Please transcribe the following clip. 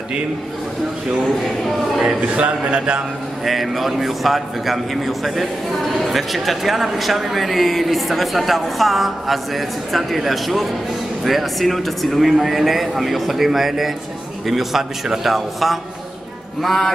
מדהים, שהוא בכלל בן אדם מאוד מיוחד וגם היא מיוחדת. וכשטטיאנה ביקשה ממני להצטרף לתערוכה, אז צלצלתי אליה שוב ועשינו את הצילומים האלה, המיוחדים האלה, במיוחד בשביל התערוכה. מה